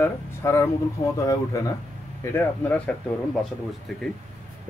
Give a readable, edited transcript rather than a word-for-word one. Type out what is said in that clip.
আর সারার মতন ক্ষমতা হয়ে ওঠে না, এটা আপনারা সারতে পারবেন বাসাতে বসে থেকেই।